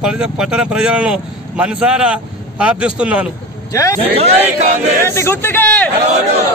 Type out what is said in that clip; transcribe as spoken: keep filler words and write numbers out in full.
పట్టణ ప్రజలను మనసారా ప్రార్థిస్తున్నాను. జై కాంగ్రెస్. గుర్తుకే.